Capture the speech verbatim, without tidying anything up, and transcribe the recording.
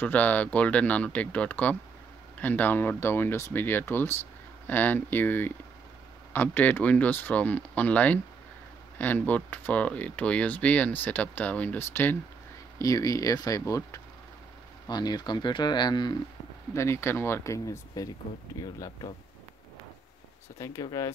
To the golden nanotech dot com and download the Windows Media Tools, and you update Windows from online and boot for to U S B and set up the Windows ten U E F I boot on your computer, and then you can working is very good your laptop. So thank you guys.